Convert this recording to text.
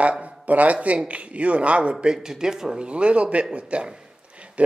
But I think you and I would beg to differ a little bit with them.